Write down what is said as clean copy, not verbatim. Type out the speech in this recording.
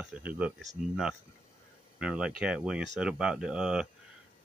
Look, it's nothing. Remember, like Katt Williams said about the